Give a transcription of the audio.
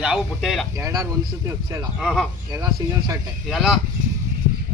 ಯಾವ ಬುಟ್ಟೆ ಇಲ್ಲ. ಎರಡಾರು ಒಂದು ಸತಿ ಹಪ್ಸಿಲ್ಲ. ಹಾಂ ಹಾಂ. ಎಲ್ಲ ಸಿಂಗಲ್ ಶಾಟೆ. ಎಲ್ಲ.